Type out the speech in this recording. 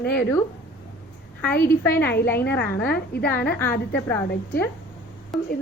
ഒരു high define eyeliner ആണ്. ഇതാണ് ആദ്യത്തെ പ്രോഡക്റ്റ്. ഇത്.